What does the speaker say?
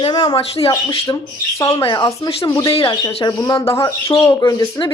Deneme amaçlı yapmıştım. Salmaya asmıştım. Bu değil arkadaşlar. Bundan daha çok öncesinde.